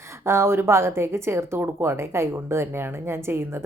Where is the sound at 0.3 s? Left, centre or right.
Right.